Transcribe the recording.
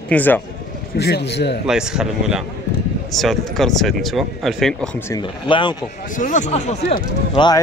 تنزا. كلشي تنزا. الله يسخر المولى. 9 ذكر 9 نتوى 2050 درهم. الله يعاونكم. سلالات الأطلس ياك. راعي.